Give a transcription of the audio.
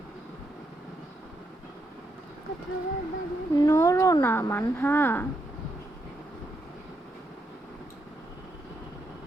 কথা বলবা না। নড়ো না মানহা।